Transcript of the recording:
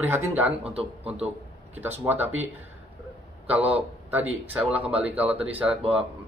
Memprihatinkan untuk kita semua, tapi kalau tadi saya ulang kembali, kalau tadi saya lihat bahwa